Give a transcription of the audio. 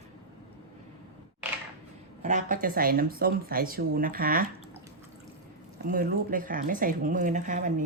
รากก็จะใส่น้ำส้มสายชูนะคะ มือลูบเลยค่ะ ไม่ใส่ถุงมือนะคะวันนี้